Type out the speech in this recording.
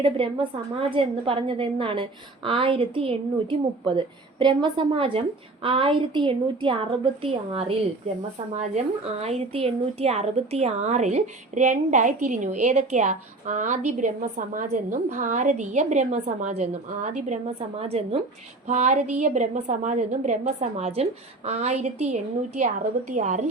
ബ്രഹ്മസമാജം എന്ന് പറഞ്ഞത് എന്നാണ്? 1830. ബ്രഹ്മസമാജം 1866-ൽ, ബ്രഹ്മസമാജം 1866-ൽ രണ്ടായി തിരിഞ്ഞു. ഏതൊക്കെയാ? ആദി ബ്രഹ്മസമാജെന്നും ഭാരതീയ ബ്രഹ്മസമാജെന്നും. ആദി ബ്രഹ്മസമാജെന്നും ഭാരതീയ ബ്രഹ്മസമാജെന്നും ബ്രഹ്മസമാജം 1866-ൽ.